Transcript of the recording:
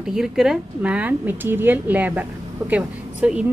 இருக்கிற man, material, labour. ஓகேவா? So.